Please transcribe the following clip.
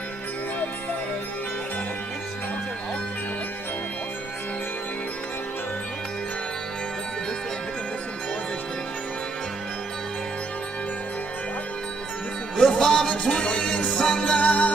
We're far between sundown.